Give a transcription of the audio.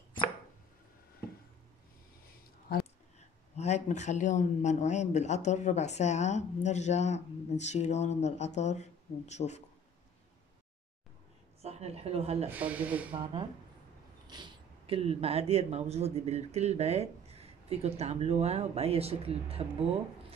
وهيك بنخليهم منقوعين بالقطر ربع ساعة، بنرجع بنشيلهم من القطر ونشوفكم. صحن الحلو هلأ صار جاهز معنا. كل المقادير موجودة بكل بيت، فيكم تعملوها وبأي شكل بتحبوه.